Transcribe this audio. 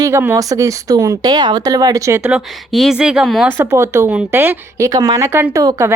ఈజీగా మోసగిస్తూ ఉంటే, అవతల వాడి చేతిలో ఈజీగా మోసపోతూ ఉంటే, ఇక మనకంటూ ఒక